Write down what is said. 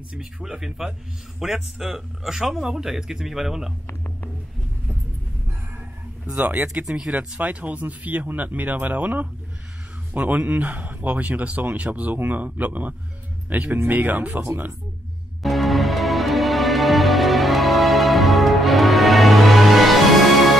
Ziemlich cool auf jeden Fall. Und jetzt schauen wir mal runter. Jetzt geht's nämlich weiter runter. So, jetzt geht's nämlich wieder 2400 Meter weiter runter. Und unten brauche ich ein Restaurant. Ich habe so Hunger, glaub mir mal. Ich bin mega am Verhungern.